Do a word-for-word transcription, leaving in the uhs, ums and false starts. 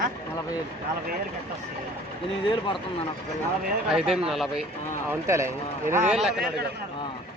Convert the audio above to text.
నలభై వేలు. నలభై వేలు కట్ట వస్తాయి. ఎనిమిది వేలు పడుతుంది అన్న. నలభై వేలు. ఐదు నలభై అంతేలే, ఎనిమిది వేలు లెక్కన అడిగా. ఆ.